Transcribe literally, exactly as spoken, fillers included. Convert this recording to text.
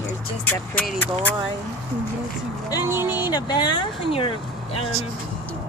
You're just a pretty boy. Yes, you are. And you need a bath and you're um.